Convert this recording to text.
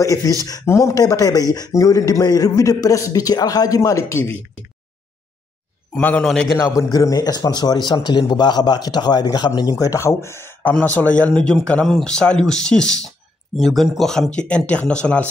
Et Fils moom Taïba Taïba yi ñoo leen di may revue de presse bi ci Aladji Malick TV. Maa nga noonee ginnaaw ban gërëmee sponsor yi, sant leen bu baax a baax ci taxawaay bi nga xam ne ñu ngi koy taxaw. Am na solo, yàlla na jëm kanam. Saliou Ciss, ñu gën koo xam ci international.